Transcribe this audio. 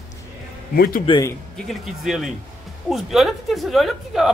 Muito bem. O que que ele quis dizer ali? Olha que interessante, olha que a